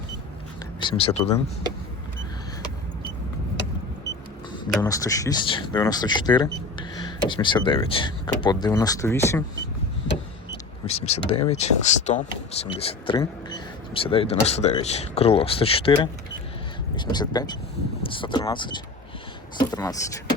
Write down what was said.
81, 96, 94, 89. Капот 98, 89, 100, 73, 79, 99. Крило 104, 85, 113, 113.